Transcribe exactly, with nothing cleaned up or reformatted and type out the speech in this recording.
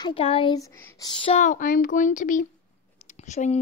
Hi guys, so I'm going to be showing